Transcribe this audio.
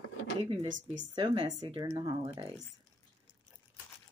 You can just be so messy during the holidays.